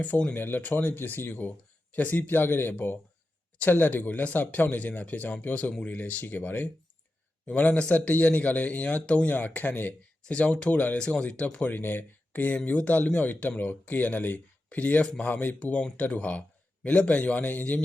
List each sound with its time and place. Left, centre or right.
0.0 s speech: left
10.9 s speech: centre
11.7 s speech: left
15.5 s speech: left